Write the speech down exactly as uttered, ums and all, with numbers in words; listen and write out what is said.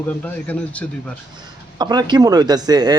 দোকানটা এখানে হচ্ছে দুইবার। আপনারা কি মনে হইতাছে?